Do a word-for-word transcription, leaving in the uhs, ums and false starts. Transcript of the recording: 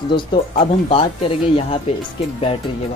दोस्तों अब हम बात करेंगे यहाँ पे इसके बैटरी के बारे में।